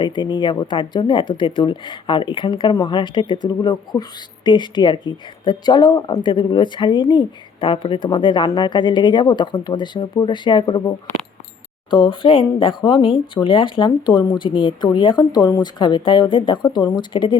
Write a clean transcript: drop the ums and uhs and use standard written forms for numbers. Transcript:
বাড়িতে নিয়ে যাবো, তার জন্য এত তেঁতুল। আর এখানকার মহারাষ্ট্রের তেঁতুলগুলো খুব টেস্টি আর কি। তো চলো আমি তেঁতুলগুলো ছাড়িয়ে নিই, তারপরে তোমাদের রান্নার কাজে লেগে যাব, তখন তোমাদের সঙ্গে পুরোটা শেয়ার করব। তো ফ্রেন্ড দেখো আমি চলে আসলাম তরমুজ নিয়ে। তরি এখন তরমুজ খাবে, তাই ওদের দেখো তরমুজ কেটে দিলাম।